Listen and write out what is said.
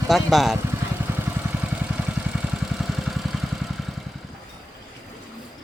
ตักบาตร